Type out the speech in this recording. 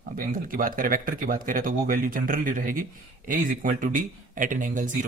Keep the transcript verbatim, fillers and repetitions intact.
अब एंगल की बात करें, वेक्टर की बात करें, तो वो वैल्यू जनरली रहेगी A is equal to D at an angle zero.